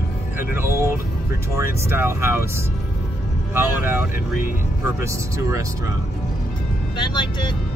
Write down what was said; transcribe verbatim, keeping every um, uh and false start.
In an old Victorian style house, hollowed out and repurposed to a restaurant. Ben liked it.